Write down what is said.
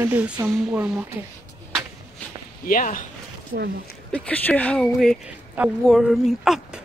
Do some warm up here. Yeah. Warm up. We can show you how we are warming up.